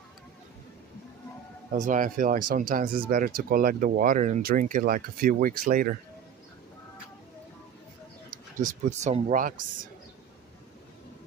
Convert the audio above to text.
That's why I feel like sometimes it's better to collect the water and drink it like a few weeks later. Just put some rocks.